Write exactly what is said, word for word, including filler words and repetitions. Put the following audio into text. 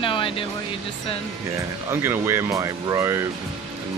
No idea what you just said. Yeah, I'm gonna wear my robe and